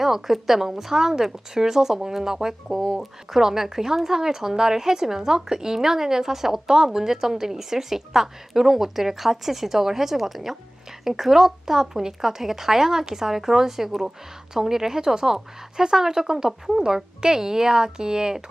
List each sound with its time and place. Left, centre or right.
0.0 s speech: centre